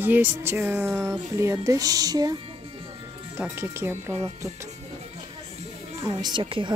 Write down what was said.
Є пледи ще. Так, які я брала тут. Ось який.